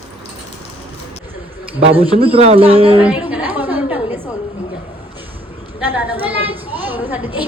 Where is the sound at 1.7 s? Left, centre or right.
Centre.